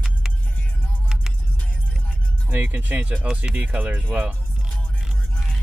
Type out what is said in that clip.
Then you can change the LCD color as well.